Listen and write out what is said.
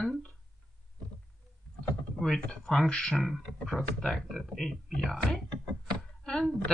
And with function protected API, and.